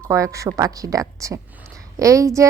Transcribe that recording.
কয়েকশো পাখি ডাকছে। এই যে।